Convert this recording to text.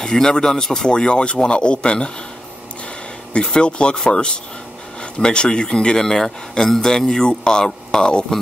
If you've never done this before, you always want to open the fill plug first to make sure you can get in there, and then you open